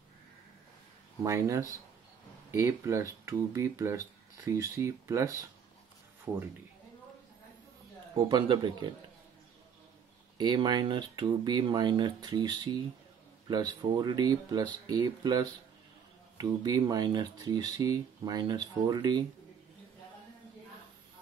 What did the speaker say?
Minus a plus 2b plus 3c plus 4d. Open the bracket. A minus 2b minus 3c plus 4d plus a plus 2b minus 3c minus 4d.